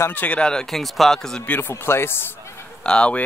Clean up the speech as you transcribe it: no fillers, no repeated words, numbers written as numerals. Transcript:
Come check it out at Kingspark. It's a beautiful place. We